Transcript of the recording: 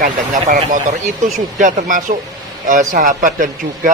Kandangnya Paramotor itu sudah termasuk sahabat dan juga